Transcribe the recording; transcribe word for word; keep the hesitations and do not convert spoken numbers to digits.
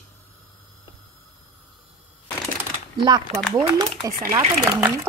L'acqua bolle, è salata ed è il momento.